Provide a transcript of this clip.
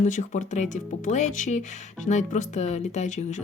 Портретів по плечі, чи навіть просто літаючих.